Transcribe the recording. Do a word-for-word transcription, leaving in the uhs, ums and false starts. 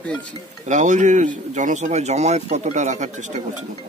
পেয়েছি। রাহুলজির জনসভায় জমায়েত কতটা রাখার চেষ্টা করছেন?